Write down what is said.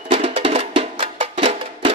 (no speech)